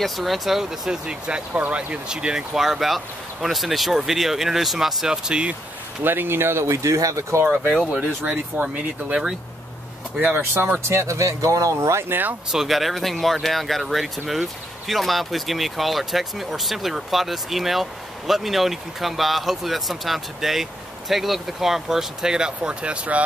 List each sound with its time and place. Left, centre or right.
0.0 s speech: centre
6.0 s speech: right
7.6 s speech: centre
8.2 s speech: right
10.2 s speech: right
10.8 s speech: right
12.1 s speech: right
12.4 s speech: centre; by 23.2 s right